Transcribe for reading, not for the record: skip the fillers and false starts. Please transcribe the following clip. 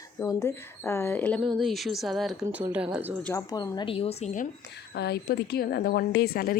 So வந்து எல்லாமே வந்து இஷ்யூஸாக தான் இருக்குதுன்னு சொல்கிறாங்க. ஸோ ஜாப் போகிற முன்னாடி யோசிங்க. இப்போதைக்கு வந்து அந்த one day salary.